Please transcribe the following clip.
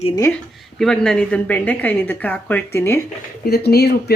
ಇವಾಗ ನಾನು ಇದನ್ನು ಬೆಂಡೆಕಾಯಿನ ಇದಕ್ಕೆ ಹಾಕ್ಕೊಳ್ತೀನಿ. ಇದಕ್ಕೆ ನೀರು ಉಪಯೋಗ.